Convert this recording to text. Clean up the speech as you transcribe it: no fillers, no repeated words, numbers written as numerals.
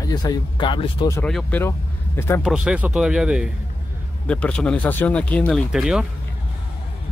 Hay cables, todo ese rollo, pero está en proceso todavía de personalización aquí en el interior.